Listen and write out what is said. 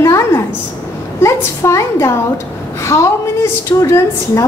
Bananas. Let's find out how many students love